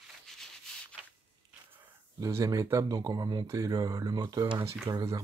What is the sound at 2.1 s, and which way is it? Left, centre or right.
Speech, right.